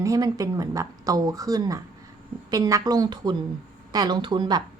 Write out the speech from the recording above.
ให้มันเป็นเหมือนแบบโตขึ้นอะ เป็นนักลงทุน แต่ลงทุนแบบ